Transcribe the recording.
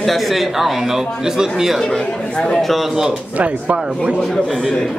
That's it. I don't know. Just look me up, bro. Charles Lowe. Hey, fire, boy.